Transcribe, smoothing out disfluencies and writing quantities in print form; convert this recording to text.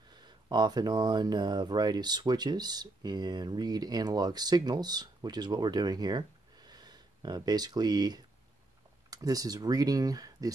off and on a variety of switches and read analog signals, which is what we're doing here. Basically, this is reading the